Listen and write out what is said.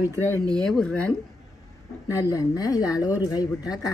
விற்கிற எண்ணெயே விடுறேன், நல்லெண்ணெய். இதால் ஒரு கை விட்டால்.